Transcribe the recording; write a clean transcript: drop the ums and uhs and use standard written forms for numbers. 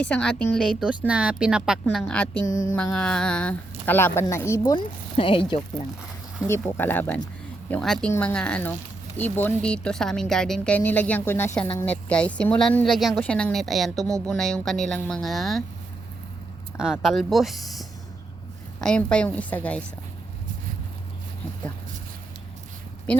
Ang ating lettuce na pinapak ng ating mga kalaban na ibon. Eh, joke lang. Hindi po kalaban. Yung ating mga ibon dito sa aming garden. Kaya nilagyan ko na siya ng net, guys. Simulan nilagyan ko siya ng net. Ayan, tumubo na yung kanilang mga talbos. Ayun pa yung isa, guys. Oh. Ito.